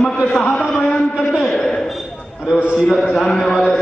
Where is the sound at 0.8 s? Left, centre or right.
Centre.